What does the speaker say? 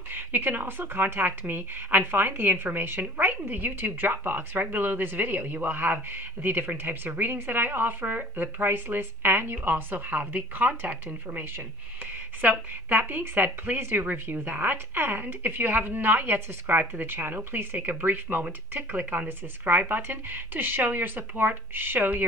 You can also contact me and find the information right in the YouTube Dropbox right below this video. You will have the different types of readings that I offer, the price list, and you also have the contact information. So that being said, please do review that. And if you have not yet subscribed to the channel, please take a brief moment to click on the subscribe button to show your support, show your